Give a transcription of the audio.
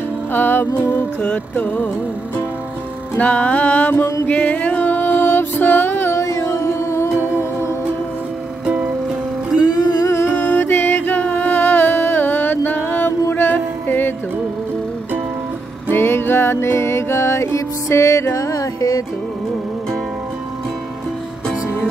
아무것도 남은 게 없어요. 그대가 나무라 해도 내가 잎새라 해도.